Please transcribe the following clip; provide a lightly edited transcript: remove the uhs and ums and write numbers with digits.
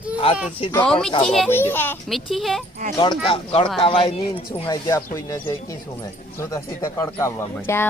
આ તો સીધો બહુ મીઠી હે. મીઠી હે. કડકાવાય નહીં, શું હે જ્યાં ફૂઈ ન જાય કી શું હે, તું તો સીધા કડકાવવા માંડી. ચા.